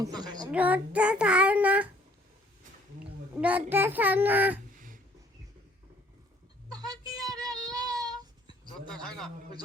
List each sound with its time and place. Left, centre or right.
0.0 s a sound: centre
0.5 s child singing: centre
3.0 s a child's voice: centre
6.7 s a sound: centre
7.4 s child singing: centre
7.7 s child singing: centre
8.9 s child singing: centre